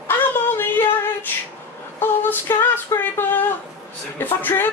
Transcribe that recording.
I'm on the edge of a skyscraper. If I trip.